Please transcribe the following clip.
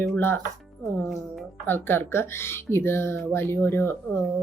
ഉള്ള ആൾക്കാർക്ക് ഇത് വലിയൊരു.